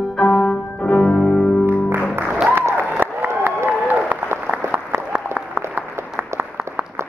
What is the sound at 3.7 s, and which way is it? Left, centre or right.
Applause, right.